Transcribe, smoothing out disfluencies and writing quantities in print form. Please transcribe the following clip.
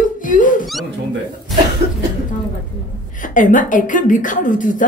저는 좋은데. MR에크 밀가루.